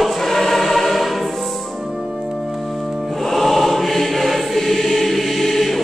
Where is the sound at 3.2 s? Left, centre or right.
Centre.